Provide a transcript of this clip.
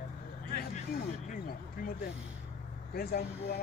3-2 primo tempo. Pensa un po' alla